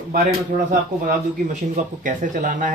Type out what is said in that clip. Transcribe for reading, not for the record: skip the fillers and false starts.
बारे में थोड़ा सा आपको बता दूं कि मशीन को आपको कैसे चलाना है।